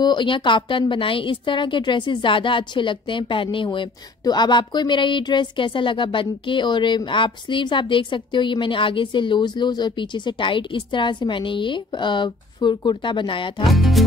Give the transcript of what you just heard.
या काफ्तान बनाएं, इस तरह के ड्रेसेस ज़्यादा अच्छे लगते हैं पहने हुए। तो अब आपको मेरा ये ड्रेस कैसा लगा बन के, और आप स्लीव्स आप देख सकते हो, ये मैंने आगे से लूज़ लूज़ और पीछे से टाइट, इस तरह से मैंने ये कुर्ता बनाया था।